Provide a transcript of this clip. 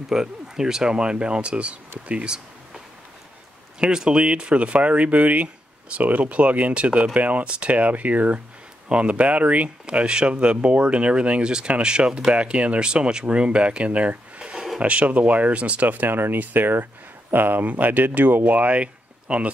But here's how mine balances with these. Here's the lead for the Firey Booty. So it'll plug into the balance tab here on the battery. I shoved the board and everything is just kind of shoved back in. There's so much room back in there. I shoved the wires and stuff down underneath there. I did do a Y on the